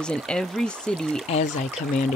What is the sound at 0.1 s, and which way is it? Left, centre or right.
Speech, centre.